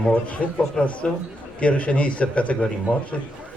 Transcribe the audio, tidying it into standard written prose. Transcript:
Młodszych po prostu. Pierwsze miejsce w kategorii młodszych.